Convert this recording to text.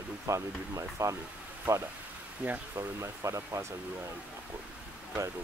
Do farming with my family, father. So when my father passed away, I try to.